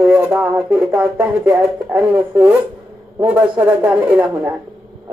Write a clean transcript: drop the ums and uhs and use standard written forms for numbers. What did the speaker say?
وضعها في إطار تهدئة النفوس. مباشرة إلى هناك.